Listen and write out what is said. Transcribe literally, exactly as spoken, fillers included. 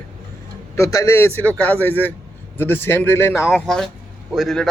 তো তাইলে এই ছিল কাজ। এই যে যদি সেম রিলে নাও হয়, ওই রিলেটা।